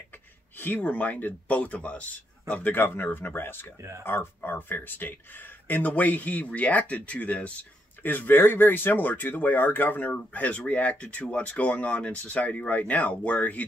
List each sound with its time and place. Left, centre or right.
0.6 s speech: left